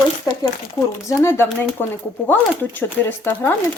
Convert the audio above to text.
Ось таке кукурудзяне, давненько не купувала, тут 400 грамів.